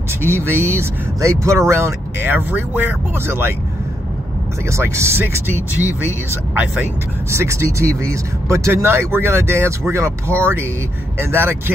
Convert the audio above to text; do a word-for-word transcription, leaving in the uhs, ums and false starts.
T Vs they put around everywhere. What was it, like? I think it's like sixty T Vs, I think. sixty T Vs. But tonight we're gonna dance, we're gonna party, and that occasion.